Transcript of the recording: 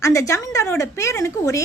அந்த ஜமீன்தாரோட பேரனுக்கு ஒரே